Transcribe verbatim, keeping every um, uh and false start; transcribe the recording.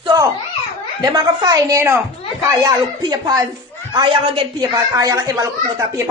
So, them a go find you know, because you look papers, or you gonna get papers, or you gonna ever look out of paper.